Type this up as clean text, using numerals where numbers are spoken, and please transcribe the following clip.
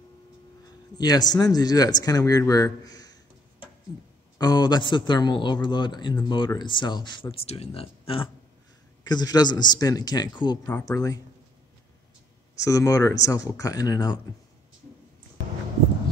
Yeah, sometimes they do that. It's kind of weird where, oh, that's the thermal overload in the motor itself that's doing that. Yeah. Because if it doesn't spin, it can't cool properly. So the motor itself will cut in and out.